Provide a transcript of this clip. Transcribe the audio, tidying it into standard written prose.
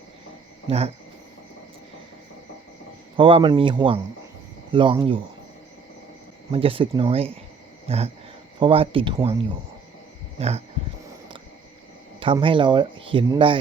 นะฮะ เพราะว่ามันมีห่วง รองอยู่ มันจะสึกน้อยนะฮะเพราะว่าติดห่วงอยู่ นะฮะ ทำให้เราเห็นได้